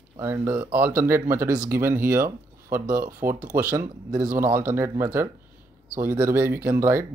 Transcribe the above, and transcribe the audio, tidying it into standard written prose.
And alternate method is given here for the fourth question. There is one alternate method. So either way we can write.